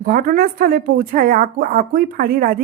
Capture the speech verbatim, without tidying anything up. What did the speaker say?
ঘটনাস্থলে পৌঁছায় আকু আকুই ফাঁড়ির।